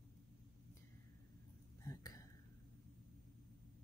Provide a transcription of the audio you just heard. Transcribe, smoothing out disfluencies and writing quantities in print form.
Back.